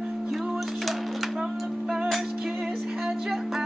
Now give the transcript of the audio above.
You was trouble from the first kiss. Had your